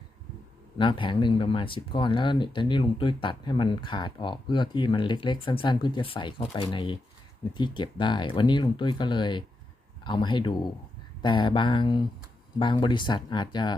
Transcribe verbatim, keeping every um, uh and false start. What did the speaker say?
นะแผงหนึ่งประมาณ สิบ ก้อน แล้วตอนนี้ลุงตุ้ยตัดให้มันขาดออกเพื่อที่มันเล็กๆ สั้นๆ เพื่อจะใส่เข้าไปในที่เก็บได้ วันนี้ลุงตุ้ยก็เลย เอามาให้ดู แต่บางบางบริษัทอาจจะ